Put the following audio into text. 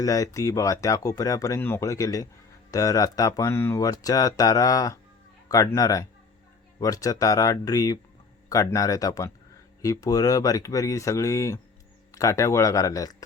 आहे ती बघा, त्या कोपऱ्यापर्यंत मोकळं केले. तर आता आपण वरच्या तारा काढणार आहे, वरच्या तारा ड्रीप काढणार आहेत आपण. ही पोरं बारकी बारकी सगळी काट्या गोळा करायला आहेत.